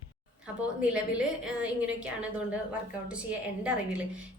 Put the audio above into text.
അപ്പോൾ നിലവിൽ ഇങ്ങനെയൊക്കെയാണ് ഇതുകൊണ്ട് വർക്കൗട്ട് ചെയ്യുക എന്റെ അറിവിൽ.